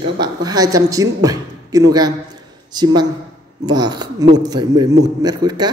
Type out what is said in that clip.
Các bạn có 297 kg xi măng và 1,11 mét khối cát.